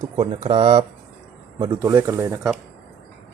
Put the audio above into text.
ทุกคนนะครับ มาดูตัวเลขกันเลยนะครับ